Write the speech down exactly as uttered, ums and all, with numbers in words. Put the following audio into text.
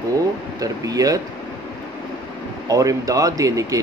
को तरबियत और इमदाद देने के।